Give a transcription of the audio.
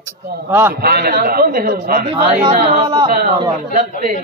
वाह। मेरी आंखों में हो आईना आपका, लब पे।